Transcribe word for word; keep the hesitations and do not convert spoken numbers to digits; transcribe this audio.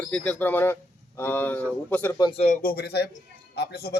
त्याचप्रमाणे अं, उपसरपंच घोगरे साहेब आपल्यासोबत.